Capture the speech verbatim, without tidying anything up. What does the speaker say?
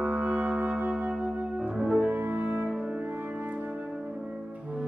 (no speech)